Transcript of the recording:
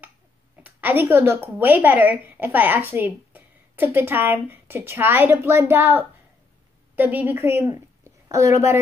I think it would look way better if I actually took the time to try to blend out the BB cream a little better.